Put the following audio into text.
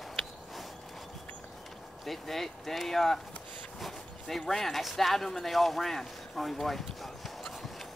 They ran. I stabbed them and they all ran, Ponyboy.